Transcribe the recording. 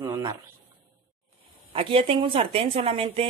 Narros. Aquí ya tengo un sartén, solamente